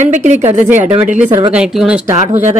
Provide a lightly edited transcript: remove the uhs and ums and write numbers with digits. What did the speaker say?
पे क्लिक करते से automatically server connecting होना स्टार्ट हो जाता है।